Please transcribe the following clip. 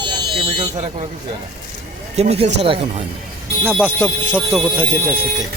Chemical ছাড়া কোনো কিছু হয় না। কেমিক্যাল ছাড়া এখন হয় না। না, বাস্তব সত্য কথা যেটা সেটাই।